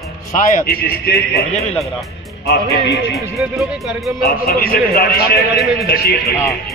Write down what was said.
शायद इस स्टेज पर मुझे भी लग रहा। आपके बीच पिछले दिनों के कार्यक्रम में आप सभी से गुजारिश है गाड़ी में भी तशरीफ रखिए।